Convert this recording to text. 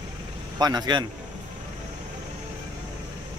Panas kan?